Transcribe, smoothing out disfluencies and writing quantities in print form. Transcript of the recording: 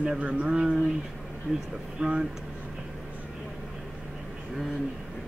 Never mind. Here's the front. And